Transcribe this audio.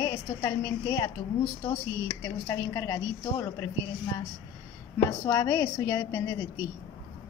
Es totalmente a tu gusto, si te gusta bien cargadito o lo prefieres más suave, eso ya depende de ti.